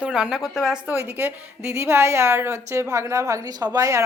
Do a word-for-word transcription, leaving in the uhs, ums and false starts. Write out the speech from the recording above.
তো রান্না করতে ব্যস্ত, ওইদিকে দিদি ভাই আর হচ্ছে ভাগনা ভাগ্নি সবাই আর।